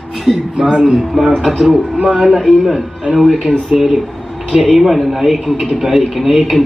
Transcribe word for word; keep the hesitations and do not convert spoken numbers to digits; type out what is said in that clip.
ما ما نقدروا، ما أنا ايمان، أنا ويا كنساليو. قلت لها ايمان أنا هي كنكذب عليك، أنا هي.